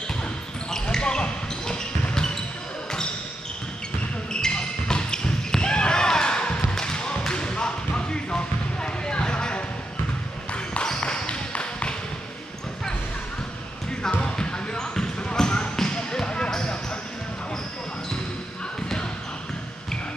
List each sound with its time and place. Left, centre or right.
0.2 s basketball bounce: centre
4.3 s basketball bounce: left
6.7 s a sound: centre
10.5 s basketball bounce: left
11.0 s a sound: left
14.2 s basketball bounce: left